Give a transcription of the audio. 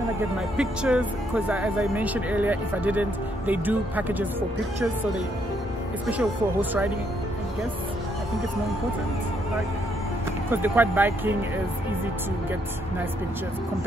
I get my pictures, because as I mentioned earlier, if I didn't, they do packages for pictures, so they, especially for horse riding, I guess, I think it's more important, like, because the quad biking is easy to get nice pictures.